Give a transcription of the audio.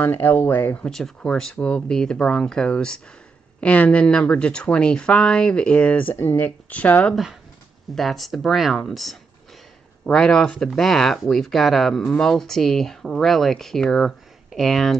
Elway, which of course will be the Broncos. And then numbered to 25 is Nick Chubb. That's the Browns. Right off the bat, we've got a multi-relic here, and